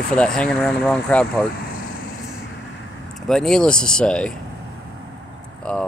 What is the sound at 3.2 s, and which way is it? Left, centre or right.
Speech, centre.